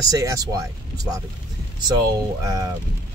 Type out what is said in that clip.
S-A-S-Y, sloppy. So,